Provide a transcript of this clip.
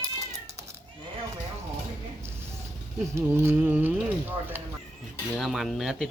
แมวแมวหอมอีกไหม อื้อหือ ทอดได้ไหม เนื้อมันเนื้อติด